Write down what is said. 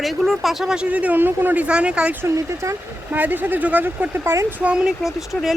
এগুলোর পাশাপাশি যদি অন্য কোনো ডিজাইনের কালেকশন নিতে চান, ভাইদের সাথে যোগাযোগ করতে পারেন। সোয়ামুনি cloth store, rail.